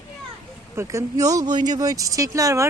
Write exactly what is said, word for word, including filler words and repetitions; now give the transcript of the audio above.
Bakın yol boyunca böyle çiçekler var.